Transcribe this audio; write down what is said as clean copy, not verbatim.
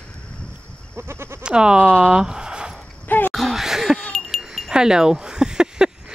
Aw. Hello.